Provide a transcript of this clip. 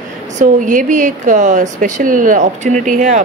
सो ये भी एक स्पेशल अपॉर्चुनिटी है।